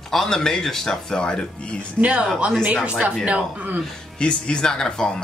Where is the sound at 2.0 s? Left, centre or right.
Right.